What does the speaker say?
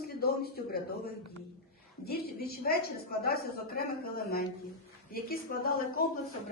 Послідовністю обрядових дій. Віч-вечір складався з окремих елементів, які складали комплекс.